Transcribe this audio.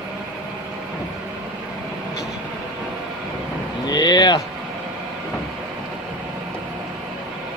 Yeah.